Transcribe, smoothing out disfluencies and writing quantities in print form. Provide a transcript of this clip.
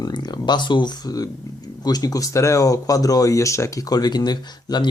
basów, głośników stereo, quadro i jeszcze jakichkolwiek innych. Dla mnie.